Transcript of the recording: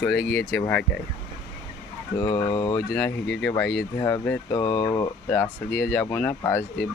চলে গিয়েছে ভাটায়, তো ওই জন্য হেঁটে হেঁটে বাড়ি যেতে হবে। তো রাস্তা দিয়ে যাব না, পাশ দিয়ে।